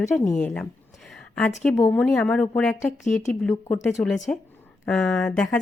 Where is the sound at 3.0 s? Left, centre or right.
Left.